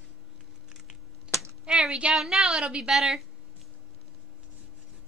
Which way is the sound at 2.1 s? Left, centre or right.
Centre.